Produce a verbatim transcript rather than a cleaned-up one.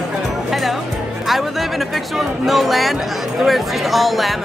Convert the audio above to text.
Hello. I would live in a fictional land where it's just all llamas.